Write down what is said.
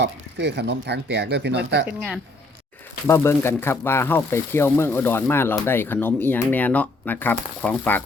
คือขนมถังแตกเด้อพี่น้อง เหมือนเป็นงาน มาเบิ่งกันครับว่าเฮาไปเที่ยวเมืองอุดรมาเราได้ขนมอีหยังแน่เนาะนะครับ ของฝาก